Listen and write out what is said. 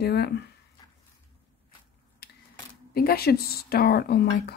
Do it. I think I should start on my